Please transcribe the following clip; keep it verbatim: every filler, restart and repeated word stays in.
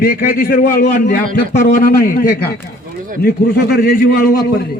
बेकायदेशीर वाळू आणली, आपल्यात परवाना नाही, ते का निकृष्ट दर्जाची वाळू वापरली.